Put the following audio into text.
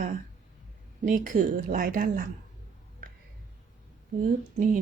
นี่คือลายด้านหลัง ปึ๊บนี่